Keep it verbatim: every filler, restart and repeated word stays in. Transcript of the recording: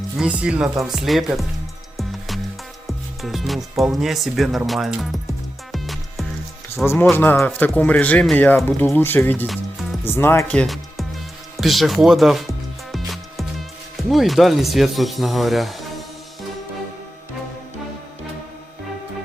Не сильно там слепят. То есть, ну, вполне себе нормально. То есть, возможно, в таком режиме я буду лучше видеть знаки, пешеходов. Ну и дальний свет, собственно говоря.